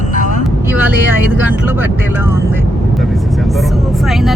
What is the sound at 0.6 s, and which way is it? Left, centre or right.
Vehicle, centre.